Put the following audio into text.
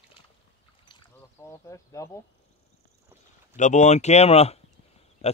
Another fall fish, double. Double on camera.